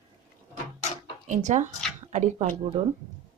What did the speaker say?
ಇಂಚ ಅಡಿಗೆ ಪಾಡ್ಬಿಡೋಡು.